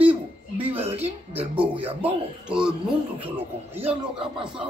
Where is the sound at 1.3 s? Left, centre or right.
Centre.